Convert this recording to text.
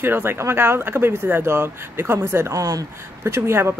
Cute. I was like, oh my god, I could babysit that dog. They called me and said, picture we have up.